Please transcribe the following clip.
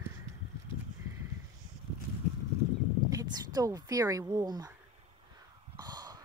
It's still very warm. Oh.